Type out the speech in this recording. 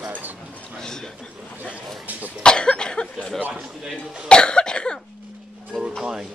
What are we playing?